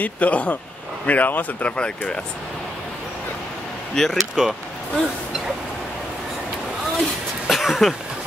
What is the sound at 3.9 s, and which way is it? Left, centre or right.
Speech, centre.